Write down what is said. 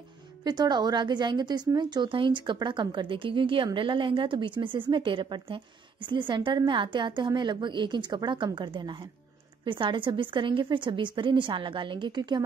फिर थोड़ा और आगे जाएंगे तो इसमें चौथा इंच कपड़ा कम कर देंगे, क्योंकि अम्ब्रेला लहंगा है तो बीच में से इसमें टेरे पड़ते हैं, इसलिए सेंटर में आते आते हमें लगभग 1 इंच कपड़ा कम कर देना है। फिर 26.5 करेंगे, फिर 26 पर ही निशान लगा लेंगे, क्योंकि।